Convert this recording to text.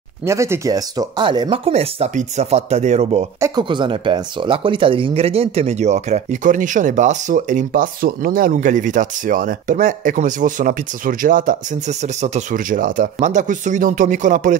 Mi avete chiesto: Ale, ma com'è sta pizza fatta dai robot? Ecco cosa ne penso. La qualità degli ingredienti è mediocre, il cornicione è basso e l'impasto non è a lunga lievitazione. Per me è come se fosse una pizza surgelata senza essere stata surgelata. Manda questo video a un tuo amico napoletano.